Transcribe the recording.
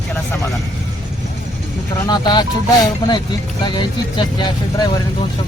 केला, समाधान आहे. मित्रांनो, आता अच्युत ड्रायव्हर पण आहे ती. सगळ्यांची इच्छा असते अच्युत ड्रायव्हरने दोन शब्द.